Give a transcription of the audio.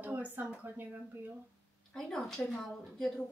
To je samo kod njega bilo. A inače malo, gdje drugo?